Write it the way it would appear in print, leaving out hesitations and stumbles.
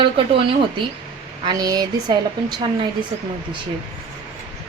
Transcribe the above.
कटवणी होती आणि दिसायला पण छान नाही दिसत मग ती शेव.